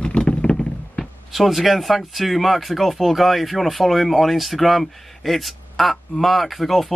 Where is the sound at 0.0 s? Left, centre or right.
Left.